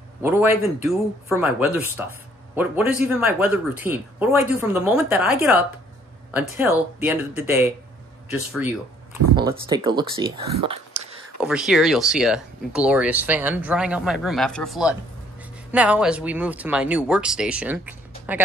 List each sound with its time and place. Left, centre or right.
0.2 s speech: centre
9.3 s speech: centre
10.4 s a sound: centre
11.3 s speech: centre